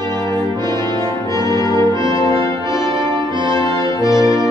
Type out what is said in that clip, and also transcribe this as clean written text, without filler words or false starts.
(no speech)